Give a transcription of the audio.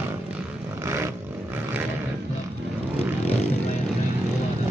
Klub Persebaya.